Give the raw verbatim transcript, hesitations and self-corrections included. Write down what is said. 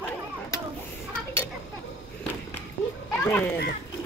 Dead.